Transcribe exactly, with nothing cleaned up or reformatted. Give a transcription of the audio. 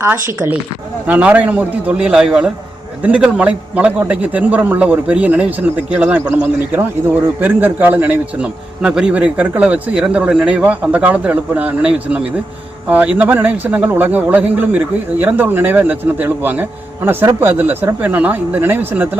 ஆஷிக் அலி. நான் நாராயணமூர்த்தி, தொல்லியல் ஆய்வாளர். திண்டுக்கல் மலை மலைக்கோட்டைக்கு தென்புறம் உள்ள ஒரு பெரிய நினைவு சின்னத்துக்கு கீழே தான் இப்போ நம்ம வந்து நிற்கிறோம். இது ஒரு பெருங்கற்கால நினைவு சின்னம். நான் பெரிய பெரிய கற்களை வச்சு இறந்தவரோட நினைவாக அந்த காலத்தில் எழுப்பின நினைவு சின்னம் இது. ஆஹ் இந்த மாதிரி நினைவு சின்னங்கள் உலக உலகெங்கிலும் இருக்குது. இறந்தவர்கள் நினைவாக இந்த சின்னத்தை எழுப்புவாங்க. ஆனால் சிறப்பு அது இல்லை. சிறப்பு என்னன்னா, இந்த நினைவு சின்னத்தில்.